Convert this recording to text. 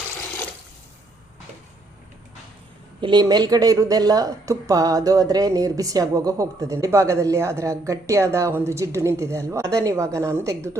ಇಲ್ಲಿ ಮೇಲ್ಗಡೆ ಇರುವುದೆಲ್ಲ ತುಪ್ಪ, ಅದು ಆದರೆ ನೀರು ಬಿಸಿಯಾಗುವಾಗ ಹೋಗ್ತದೆ. ಈ ಭಾಗದಲ್ಲಿ ಅದರ ಗಟ್ಟಿಯಾದ ಒಂದು ಜಿಡ್ಡು ನಿಂತಿದೆ ಅಲ್ವಾ, ಅದನ್ನು ಇವಾಗ ನಾನು ತೆಗೆದು.